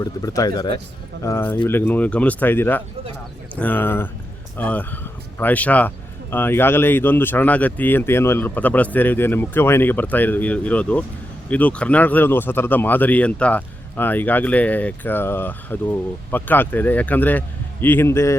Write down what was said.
ಬಿಡ್ತಾ ಇದ್ದಾರೆ. ನೀವಿಲ್ಲಿ ಗಮನಿಸ್ತಾ ಇದ್ದೀರಾ. ಪ್ರಾಯಶಃ ಈಗಾಗಲೇ ಇದೊಂದು ಶರಣಾಗತಿ ಅಂತ ಏನು ಎಲ್ಲರೂ ಪದ ಬಳಸ್ತಾರೆ, ಇದೇನು ಮುಖ್ಯವಾಹಿನಿಗೆ ಬರ್ತಾ ಇರೋದು. ಇದು ಕರ್ನಾಟಕದಲ್ಲಿ ಒಂದು ಹೊಸ ಥರದ ಮಾದರಿ ಅಂತ ಈಗಾಗಲೇ ಅದು ಪಕ್ಕಾ ಆಗ್ತಾಯಿದೆ. ಯಾಕಂದರೆ ಈ ಹಿಂದೆ.